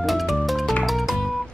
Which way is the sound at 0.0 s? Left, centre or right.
Centre.